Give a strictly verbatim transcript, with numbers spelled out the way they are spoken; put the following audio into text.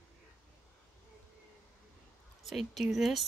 As I do this.